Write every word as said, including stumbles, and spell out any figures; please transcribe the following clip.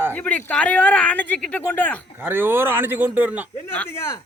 இப்படி கரையோர அணைச்சிக்கிட்டு கொண்டு வரான். கரையோரம் அணைச்சு கொண்டு வரணும். என்னத்துங்க?